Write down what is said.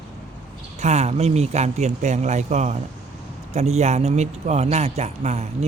ถ้าไม่มีการเปลี่ยนแปลงอะไรก็ กัลยาณมิตรก็น่าจะมานิ